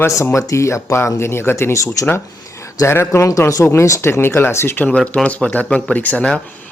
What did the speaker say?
સંમતિ આપવા અંગેની અગત્યની સૂચના. જાહેરાત ક્રમાંક 319, ટેકનિકલ આસિસ્ટન્ટ વર્ગ 3 સ્પર્ધાત્મક પરીક્ષાના.